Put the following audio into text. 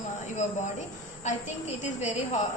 your body. I think it is very